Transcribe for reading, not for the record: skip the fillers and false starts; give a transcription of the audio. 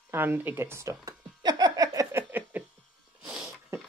And it gets stuck.